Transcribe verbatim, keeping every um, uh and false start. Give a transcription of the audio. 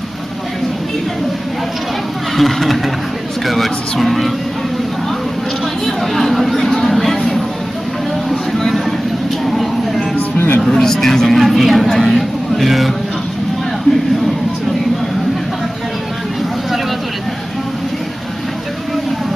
This guy likes to swim around. It's funny that bird just stands on one foot the whole time. Yeah.